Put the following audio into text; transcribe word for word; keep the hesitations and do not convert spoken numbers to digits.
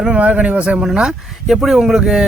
மகக்கனி விவசாயம் பண்ணுனா எப்படி உங்களுக்கு?